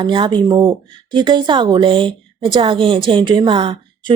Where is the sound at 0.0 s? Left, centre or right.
Centre.